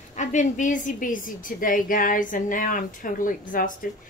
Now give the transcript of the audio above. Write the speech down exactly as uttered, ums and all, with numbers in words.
I've been busy, busy today, guys, and now I'm totally exhausted.